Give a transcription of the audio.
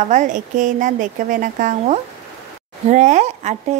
දවල් 1 ඉඳන් 2 වෙනකන් රෑ 8.